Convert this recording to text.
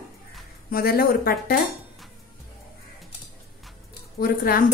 முதல்ல ஒரு பட்டை, ஒரு கிராம்பு.